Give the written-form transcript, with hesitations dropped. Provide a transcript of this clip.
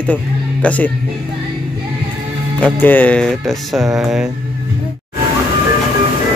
Itu, kasih. Oke, selesai.